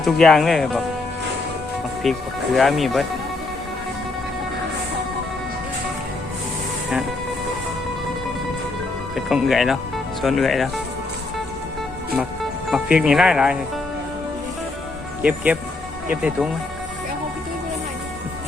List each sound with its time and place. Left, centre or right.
0.0 s speech: centre
2.0 s speech: centre
9.1 s speech: centre
12.7 s speech: centre
15.2 s speech: centre